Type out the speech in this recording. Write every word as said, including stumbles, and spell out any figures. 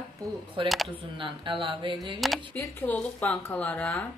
Bu xörək duzundan əlavə edirik. bir kiloluq bankalara.